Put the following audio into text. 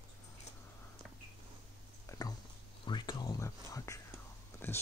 I don't recall that much. This.